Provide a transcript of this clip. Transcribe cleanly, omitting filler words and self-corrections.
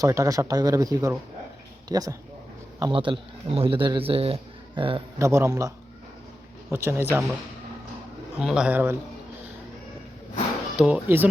6 টাকা 7 টাকা করে বিক্রি করবো, ঠিক আছে। আমলা তেল, মহিলাদের যে ডাবর আমলা, বুঝছেন, এই যে আমলা হেয়ার অয়েল। তো এই জন্য।